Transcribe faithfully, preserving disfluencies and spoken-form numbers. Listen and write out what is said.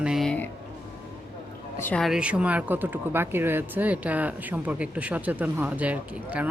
মানে সাহারির সময় আর কতটুকু বাকি রয়েছে এটা সম্পর্কে একটু সচেতন হওয়া যায় আর কি। কারণ।